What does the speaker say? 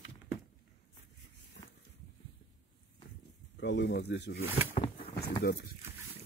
Колыма здесь уже. Ребята.